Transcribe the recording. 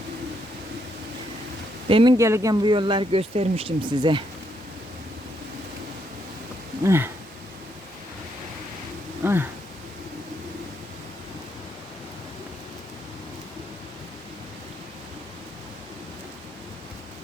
Demin gelirken bu yolları göstermiştim size. Ah. Ah.